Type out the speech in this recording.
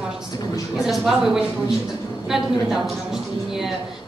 Из расплава его не получить. Но это не металл, потому что не.